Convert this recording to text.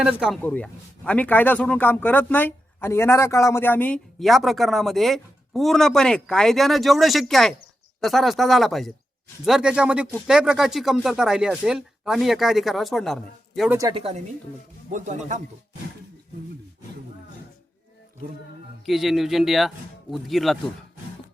काम करूया. आम्ही कायदा सोडून काम करत नाही आणि येणाऱ्या काळामध्ये आम्ही या प्रकरणामध्ये पूर्णपणे कायद्यानं जेवढं शक्य आहे तसा रस्ता झाला पाहिजे. जर त्याच्यामध्ये कुठल्याही प्रकारची कमतरता राहिली असेल तर आम्ही एका अधिकाराला सोडणार नाही. एवढंच या ठिकाणी मी बोलतो आणि थांबतो. KJ news India, Udgir, Latur.